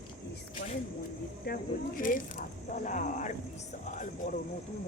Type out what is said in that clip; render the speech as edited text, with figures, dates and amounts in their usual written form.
ইস্কনের মন্দিরটা হচ্ছে সাততলা আর বিশাল বড় নতুন।